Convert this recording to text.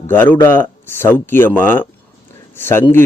கருடா சௌக்கியமா, சங்கிலி.